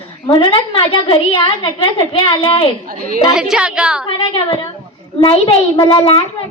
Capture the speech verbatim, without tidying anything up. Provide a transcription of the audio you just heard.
म्हणूनच माझ्या घरी या नटव्या सटव्या आल्या आहेत. अच्छा का? उखाणा घ्या बरं. नाही बाई, मला लाज.